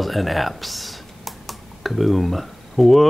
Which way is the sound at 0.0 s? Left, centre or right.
Centre.